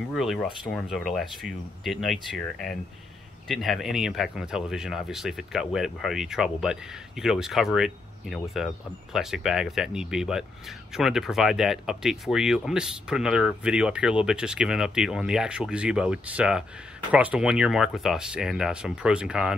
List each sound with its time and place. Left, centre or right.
0.1 s speech: centre